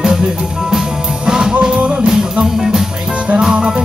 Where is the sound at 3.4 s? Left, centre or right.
Centre.